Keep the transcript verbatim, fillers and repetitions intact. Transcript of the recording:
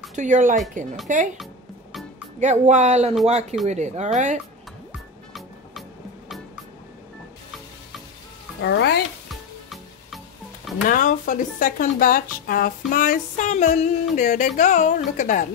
to your liking, okay? Get wild and wacky with it, all right? All right. Now for the second batch of my salmon. There they go. Look at that.